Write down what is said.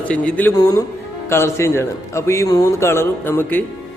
Change. ഇതിൽ മൂന്നും colour change ആണ്. അപ്പോൾ ഈ മൂന്ന് കളറും നമുക്ക്